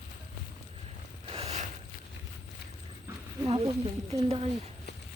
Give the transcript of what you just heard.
Mga pumipit yung dahil.